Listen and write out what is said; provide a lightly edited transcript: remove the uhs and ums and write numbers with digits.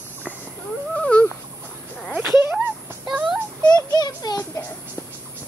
I can't. Don't.